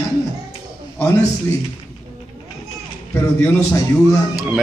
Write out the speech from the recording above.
Honestly. Pero Dios nos ayuda.